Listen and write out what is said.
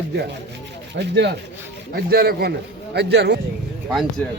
11 11 11 કોને 11 5.